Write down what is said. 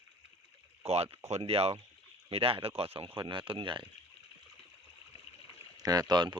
กอดคนเดียวไม่ได้แล้วกอดสองคนนะต้นใหญ่ นะตอนผม